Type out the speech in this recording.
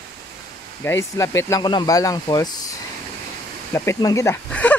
Guys, lapit lang ko ng Balang Falls. Lapit man gid ah.